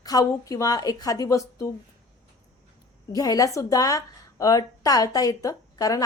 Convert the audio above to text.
खाऊ किंवा एखादी वस्तू घ्यायला सुद्धा टाळता येतं, कारण.